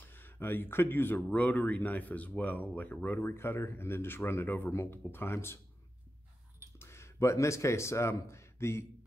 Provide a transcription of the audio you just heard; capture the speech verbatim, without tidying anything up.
Uh, you could use a rotary knife as well, like a rotary cutter, and then just run it over multiple times. But in this case, um, the